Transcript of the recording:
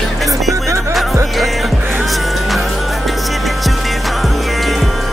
Miss me when I'm gone, yeah. Should've thought about that shit that you did wrong, yeah.